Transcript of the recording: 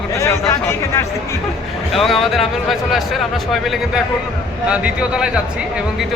করতেছি আমরা এবং আমাদের আমিরুল ভাই চলে আসছেন। আমরা সবাই মিলে কিন্তু এখন দ্বিতীয় তলায় যাচ্ছি এবং দ্বিতীয়।